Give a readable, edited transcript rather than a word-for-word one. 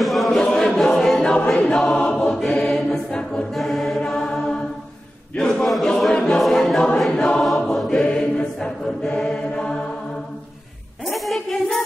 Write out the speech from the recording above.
Dios guardó el lobo de nuestra cordera. Dios guardó el lobo de nuestra cordera. Este que